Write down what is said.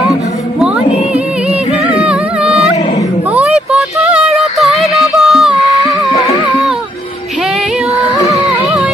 মনিয়া ঐ পথাৰত নব হে।